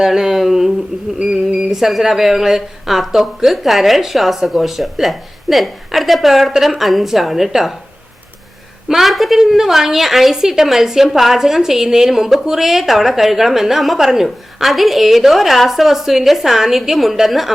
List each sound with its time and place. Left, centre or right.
0.0 s a woman's voice: centre
8.9 s a woman's voice: centre